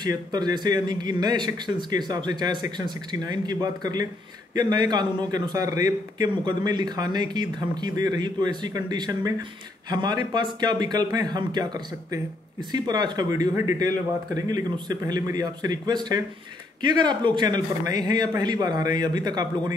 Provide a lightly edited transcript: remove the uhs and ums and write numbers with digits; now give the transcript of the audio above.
76 जैसे यानी कि नए सेक्शंस के हिसाब से, चाहे सेक्शन 69 की बात कर लें या नए कानूनों के अनुसार रेप के मुकदमे लिखाने की धमकी दे रही, तो ऐसी कंडीशन में हमारे पास क्या विकल्प हैं, हम क्या कर सकते हैं, इसी पर आज का वीडियो है। डिटेल में बात करेंगे, लेकिन उससे पहले मेरी आपसे रिक्वेस्ट है कि अगर आप लोग चैनल पर नए हैं या पहली बार आ रहे हैं या अभी तक आप लोगों ने